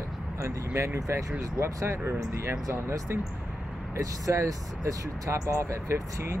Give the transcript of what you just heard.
On the manufacturer's website or in the Amazon listing, it says it should top off at 15.